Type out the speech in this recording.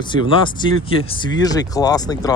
В нас тільки свіжий класний транспорт.